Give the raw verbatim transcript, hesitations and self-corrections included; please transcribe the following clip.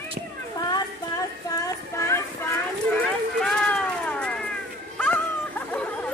Pass pass pass pass pass pass pass.